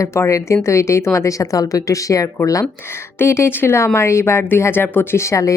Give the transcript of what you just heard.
পরের দিন। তো এটাই তোমাদের সাথে অল্প একটু শেয়ার করলাম। তো এটাই ছিল আমার এইবার 2025 সালে।